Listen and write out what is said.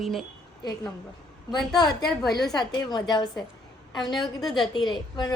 નહીં. એક નંબર. મને તો અત્યારે ભલું સાથે મજા આવશે. એમને એવું કીધું જતી રહી પણ.